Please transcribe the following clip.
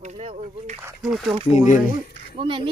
ออกแล้วเออเบิ่ง งูจง นี่เด่น บ่แม่น